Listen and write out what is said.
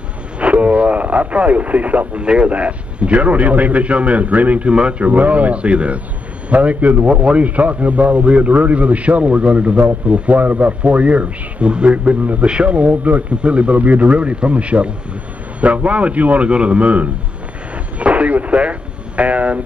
So I probably will see something near that. General, do you think this young man's dreaming too much, or will he really see this? I think that what he's talking about will be a derivative of the shuttle we're going to develop. It'll fly in about 4 years. The shuttle won't do it completely, but it'll be a derivative from the shuttle. Now, why would you want to go to the moon? See what's there, and